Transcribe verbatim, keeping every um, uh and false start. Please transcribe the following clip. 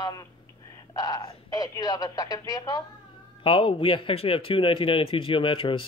Um, uh, do you have a second vehicle? Oh, we actually have two nineteen ninety-two Geo Metros.